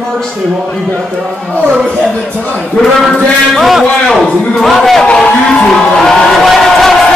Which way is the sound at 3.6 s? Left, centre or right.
Centre.